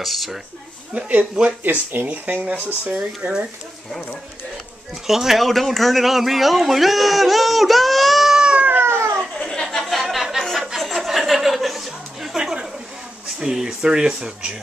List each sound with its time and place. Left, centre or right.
0.0 s speech: centre
0.9 s speech: right
1.6 s speech: right
5.0 s speech: centre
8.4 s cat: centre
8.8 s a sound: right
9.4 s chatter: centre
9.9 s a sound: centre
13.4 s speech: centre